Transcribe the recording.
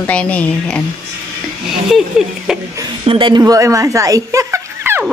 Ngenteni kan. Ngenteni mboke masaki.